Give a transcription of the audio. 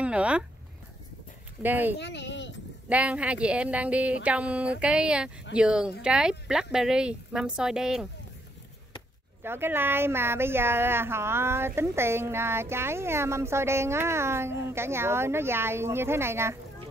Nữa. Đây, đang hai chị em đang đi trong cái vườn trái blackberry mâm xôi đen. Trời, cái line mà bây giờ họ tính tiền trái mâm xôi đen á cả nhà ơi, nó dài như thế này nè.